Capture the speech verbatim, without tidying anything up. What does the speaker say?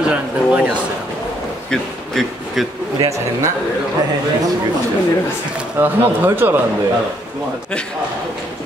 줄 알았는데 한 번이었어요. 끝, 끝, 끝. 내가 잘했나? 한 번 더 할 줄 알았는데.